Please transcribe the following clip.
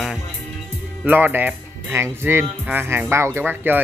Lo đẹp, hàng zin, hàng bao cho bác chơi.